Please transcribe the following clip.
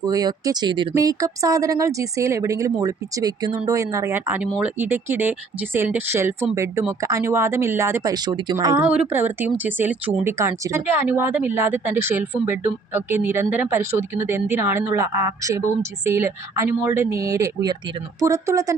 ഒക്കെ ചെയ്തിരുന്നു. മേക്കപ്പ് സാധനങ്ങൾ ജിസേൽ എവിടെയെങ്കിലും ഒളിപ്പിച്ച് വെക്കുന്നുണ്ടോ എന്നറിയാൻ അനുമോൾ ഇടയ്ക്കിടെ ജിസേലിന്റെ ഷെൽഫും ബെഡുമൊക്കെ അനുവാദമില്ലാതെ പരിശോധിക്കുമായിരുന്നു. ആ ഒരു പ്രവൃത്തിയും ജിസേൽ ചൂണ്ടിക്കാണിച്ചിരുന്നു. തന്റെ അനുവാദമില്ലാതെ തന്റെ ഷെൽഫും ബെഡും ഒക്കെ നിരന്തരം പരിശോധിക്കുന്നത് എന്തിനാണെന്നുള്ള ആക്ഷേപവും ജിസേൽ അനുമോളുടെ നേരെ ഉയർത്തിയിരുന്നു. പുറത്തുള്ള തന്റെ